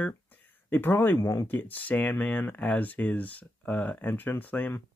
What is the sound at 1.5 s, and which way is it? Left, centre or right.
Speech, left.